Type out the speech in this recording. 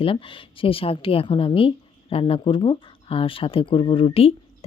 সেই শাকটি এখন আমি রান্না করব আর সাথে করব রুটি।